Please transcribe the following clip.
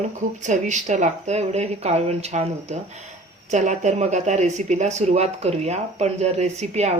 खूप चविष्ट लागतं, एवढं हे काळवण छान होतं. चला तर मग आता रेसिपीला सुरुवात करूया. पण जर रेसिपी